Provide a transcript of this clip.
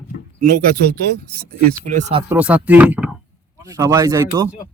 নৌকা চলতো, স্কুলের ছাত্রছাত্রী সবাই যাইতো।